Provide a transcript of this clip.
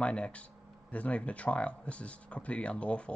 Minex, there's not even a trial. This is completely unlawful.